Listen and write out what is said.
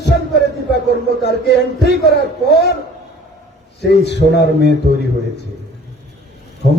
করে দীপা কর্মকারকে এন্ট্রি করার পর সেই সোনার মেয়ে তৈরি হয়েছে।